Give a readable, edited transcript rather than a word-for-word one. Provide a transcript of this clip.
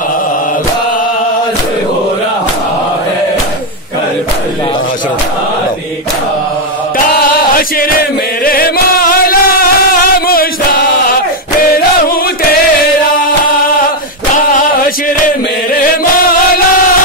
आगाज़ हो रहा है करबल कहानी का। ताशर मेरे मौला मुश्ताक रहूं तेरा, ताशर मेरे मौला।